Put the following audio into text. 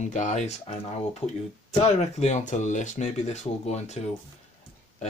Guys, and I will put you directly onto the list. Maybe this will go into